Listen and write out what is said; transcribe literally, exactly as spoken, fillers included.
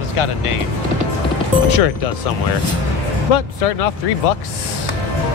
It's got a name. I'm sure it does somewhere. But starting off three bucks.